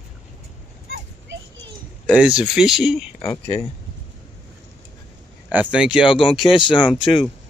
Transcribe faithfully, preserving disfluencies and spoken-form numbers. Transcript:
Is it fishy? Okay. I think y'all gonna catch some too.